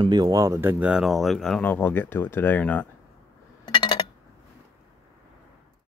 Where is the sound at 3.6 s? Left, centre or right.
Centre.